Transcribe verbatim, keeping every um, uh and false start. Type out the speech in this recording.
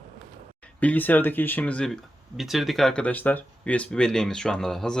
Bilgisayardaki işimizi bitirdik arkadaşlar. U S B belleğimiz şu anda hazır.